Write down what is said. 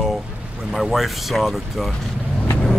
When my wife saw that.